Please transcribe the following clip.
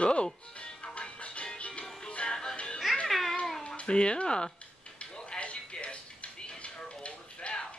Whoa. Yeah. Well, as you guessed, these are all the vowels.